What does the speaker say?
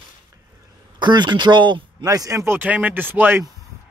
Cruise control, nice infotainment display.